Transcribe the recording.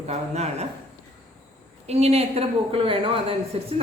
കൊടുക്കാവുന്നതാണ്. ഇങ്ങനെ എത്ര പൂക്കൾ വേണോ അതനുസരിച്ച്.